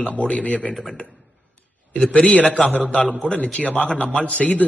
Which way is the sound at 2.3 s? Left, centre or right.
Left.